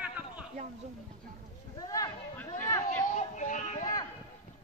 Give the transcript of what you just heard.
Yancı.